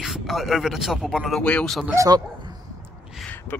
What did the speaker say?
over the top of one of the wheels on the top. But